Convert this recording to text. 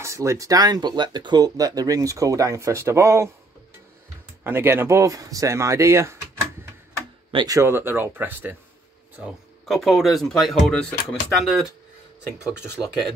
Lids down, but let the rings cool down first of all. And again above, same idea. Make sure that they're all pressed in. So cup holders and plate holders that come in standard. Sink plugs just located.